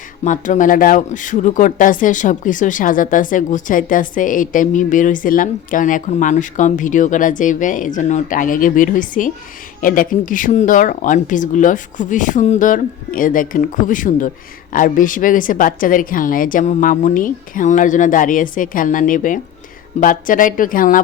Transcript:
মাত্র মেলাটা শুরু করতেছে, সব কিছু সাজাতেছে, গুছাইতেছে। এই টাইমে বের হয়েছিলাম, কারণ এখন মানুষ কম, ভিডিও করা যাইবে, এই জন্য আগে আগে বের হয়েছি। এ দেখেন কি সুন্দর ওয়ান পিসগুলো, খুবই সুন্দর। এ দেখেন খুবই সুন্দর। আর বেশিরভাগ হচ্ছে বাচ্চাদের খেলনা। যেমন মামুনি খেলনার জন্য দাঁড়িয়েছে, খেলনা নেবে। বাচ্চারা একটু খেলনা।